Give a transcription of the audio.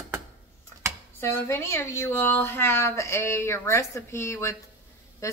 So if any of you all have a recipe with this